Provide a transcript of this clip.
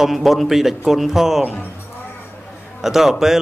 បុណ្យពីតេជគុណផង។ ទៅពេល។